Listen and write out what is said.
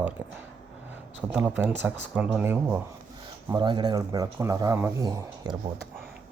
ಅವ್ರಿಗೆ. ಸುತ್ತಲೂ ಫೆನ್ಸ್ ಹಾಕಿಸ್ಕೊಂಡು ನೀವು ಮರ ಗಿಡಗಳು ಬೆಳ್ಕೊಂಡು ಆರಾಮಾಗಿ ಇರ್ಬೋದು.